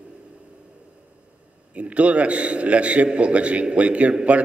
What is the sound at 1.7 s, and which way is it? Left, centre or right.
A man's voice, right.